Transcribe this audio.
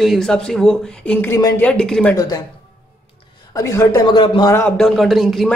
हिसाब से वो इंक्रीमेंट या डिक्रीमेंट होता है। अभी हर टाइम अगर हमारा up down counter increment